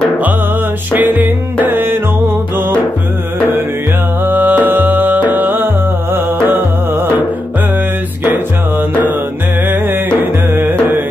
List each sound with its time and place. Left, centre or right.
0.9 s music: right
4.2 s music: right